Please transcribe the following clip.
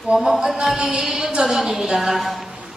Warm-up 끝나기 1분 전입니다.